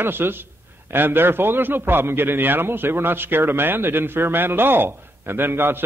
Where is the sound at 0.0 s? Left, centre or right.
Right.